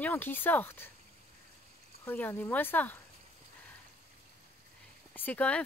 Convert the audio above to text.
Qui sortent. Regardez-moi ça. C'est quand même